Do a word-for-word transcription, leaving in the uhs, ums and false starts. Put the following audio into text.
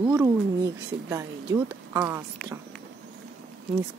У них всегда идет астра.